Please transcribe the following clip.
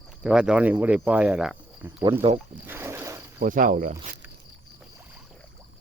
แต่ว่าตอนนี้บ่ได้ปล่อยแล้วล่ะ ฝนตกบ่เซาแล้ว